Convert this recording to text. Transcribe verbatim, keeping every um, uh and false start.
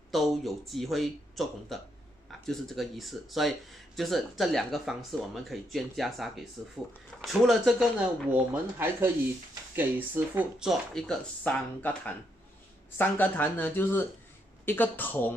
都有机会做功德啊，就是这个意思。所以就是这两个方式，我们可以捐袈裟给师父。除了这个呢，我们还可以给师父做一个三个坛。三个坛呢，就是一个桶。